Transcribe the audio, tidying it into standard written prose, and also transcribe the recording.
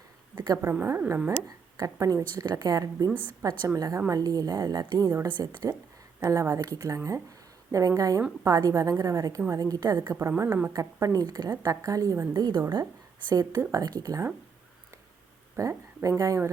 இதுக்கப்புறமா நம்ம கட் பண்ணி வச்சுருக்கிற கேரட் பீன்ஸ், பச்சை மிளகாய், மல்லி இலை எல்லாத்தையும் இதோடு சேர்த்துட்டு நல்லா வதக்கிக்கலாங்க. இந்த வெங்காயம் பாதி வதங்குற வரைக்கும் வதங்கிட்டு அதுக்கப்புறமா நம்ம கட் பண்ணியிருக்கிற தக்காளியை வந்து இதோட சேர்த்து வதக்கிக்கலாம். இப்போ வெங்காயம்.